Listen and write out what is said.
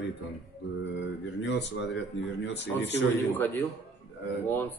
Он вернется в отряд, не вернется? или все, Он сегодня не уходил. Он.